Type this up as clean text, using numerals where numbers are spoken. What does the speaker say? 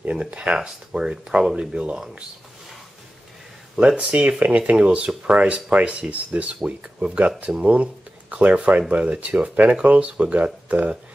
In the past, where it probably belongs. Let's see if anything will surprise Pisces this week. We've got the Moon clarified by the Two of Pentacles. We've got the